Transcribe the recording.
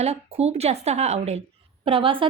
खूप जास्त हा आवडेल. प्रवासात.